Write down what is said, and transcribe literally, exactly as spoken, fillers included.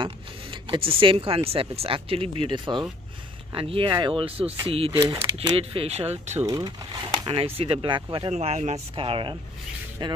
It's the same concept. It's actually beautiful. And here I also see the Jade Facial Tool, and I see the Black Wet n Wild mascara.